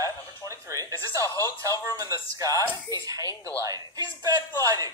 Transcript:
Number 23. Is this a hotel room in the sky? He's hang gliding. He's bed gliding.